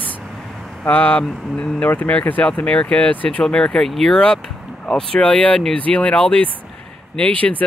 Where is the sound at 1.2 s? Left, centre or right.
Centre.